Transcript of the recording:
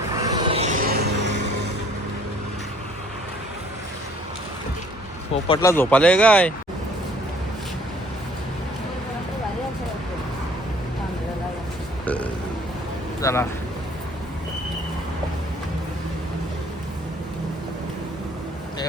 पोपटला झोपाले काय? चला.